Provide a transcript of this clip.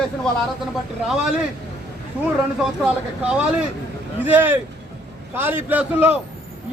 వాళ్ళ అర్హతను బట్టి రావాలి. స్కూల్ 2 సంవత్సరాలకి కావాలి. ఇదే ఖాళీ ప్లేసుల్లో.